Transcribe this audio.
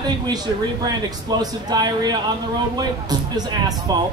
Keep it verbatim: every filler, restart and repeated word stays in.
I think we should rebrand explosive diarrhea on the roadway as asphalt.